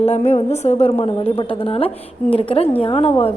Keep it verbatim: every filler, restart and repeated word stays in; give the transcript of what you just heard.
எல்லாமே வந்து சிவபெருமானை வழிபட்டதுனால இங்கே இருக்கிற ஞானவாவி.